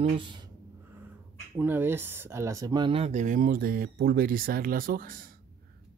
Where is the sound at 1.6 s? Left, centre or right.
Centre.